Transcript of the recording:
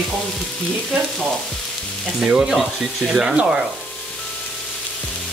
Como que fica, ó. Essa Meu aqui, ó, é apetite já menor, ó.